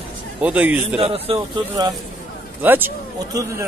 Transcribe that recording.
O da 100 lira. Arası 30 lira. Kaç? 30 lira.